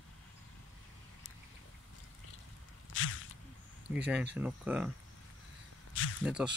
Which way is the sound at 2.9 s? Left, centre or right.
Left.